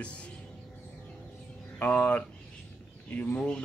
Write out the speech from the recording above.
Or you move.